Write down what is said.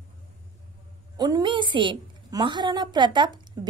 उनमें से महाराणा प्रताप।